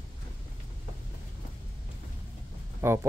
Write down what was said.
Oh,